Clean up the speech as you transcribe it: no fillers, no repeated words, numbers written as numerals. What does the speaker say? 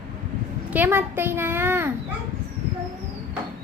কে মারতে ইনায়া?